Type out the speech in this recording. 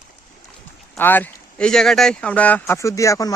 আর এই জায়গাটায় আমরা হাফসুদ দিয়ে এখন।